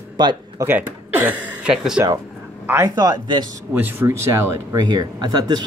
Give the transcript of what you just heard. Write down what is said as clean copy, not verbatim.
But, okay, check this out. I thought this was fruit salad right here. I thought this